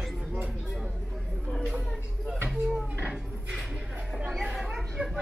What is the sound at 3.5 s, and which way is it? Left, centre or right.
Music, centre.